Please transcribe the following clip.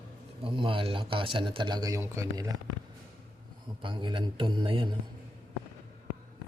Pang malakasan na talaga yung kanila. Pang ilan ton na yan. Oh.